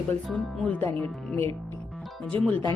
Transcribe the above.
Tablespoon मुलतानी मिट्टी म्हणजे मुलतानी.